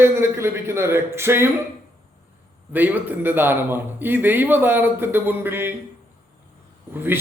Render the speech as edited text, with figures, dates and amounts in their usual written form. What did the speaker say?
നിനക്ക് ലഭിക്കുന്ന രക്ഷയും ദൈവത്തിന്റെ ദാനമാണ്. ഈ ദൈവദാനത്തിന്റെ മുൻപിൽ.